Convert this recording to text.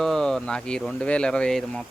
నాకు ఈ 2025 మొత్తం.